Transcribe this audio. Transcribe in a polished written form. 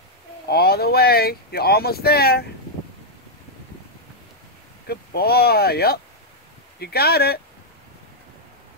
All the way. You're almost there. Good boy. Yep. You got it.